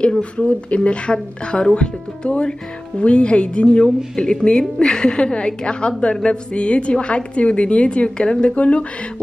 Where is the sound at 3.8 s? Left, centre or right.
Centre.